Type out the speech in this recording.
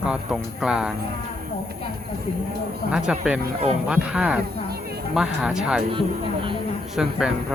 ก็ตรงกลาง น่าจะเป็นองค์พระธาตุ มหาชัย ซึ่งเป็นพระ